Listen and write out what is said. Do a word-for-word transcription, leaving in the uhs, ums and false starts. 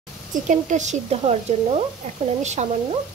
চিকেনটা সিদ্ধ হওয়ার জন্য এখন আমি সামান্য